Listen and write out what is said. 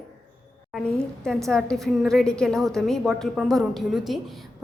आणि त्यांचा tiffin ready केला होता मी, बॉटल पण भरून ठेवली होती.